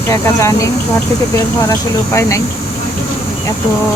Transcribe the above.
একা জার্নি, ঘর থেকে বের হওয়ার আসলে উপায় নাই, এত।